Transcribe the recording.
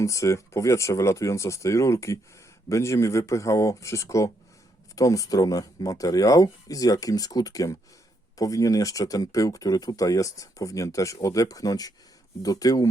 Powietrze wylatujące z tej rurki będzie mi wypychało wszystko w tą stronę materiał i z jakim skutkiem. Powinien jeszcze ten pył, który tutaj jest, powinien też odepchnąć do tyłu.